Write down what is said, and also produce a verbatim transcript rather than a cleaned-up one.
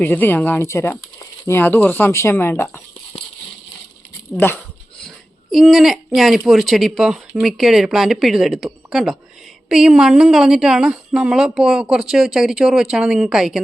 പിഴുത് ഞാൻ കാണിച്ചു തരാം. ഇനി അതും ഒരു സംശയം വേണ്ട. ദാ ഇങ്ങനെ ഞാനിപ്പോൾ ഒരു ചെടി ഇപ്പോൾ മിക്കയുടെ ഒരു പ്ലാന്റ് പിഴുതെടുത്തു, കണ്ടോ. ഇപ്പോൾ ഈ മണ്ണും കളഞ്ഞിട്ടാണ് നമ്മൾ കുറച്ച് ചകിരിച്ചോറ് വെച്ചാണ് നിങ്ങൾക്ക് അയക്കുന്നത്.